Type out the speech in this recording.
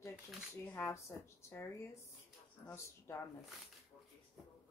Predictions do you have, Sagittarius? Nostradamus.